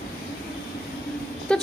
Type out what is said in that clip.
তো।